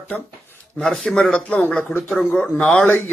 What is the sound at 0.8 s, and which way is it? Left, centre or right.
Speech, centre.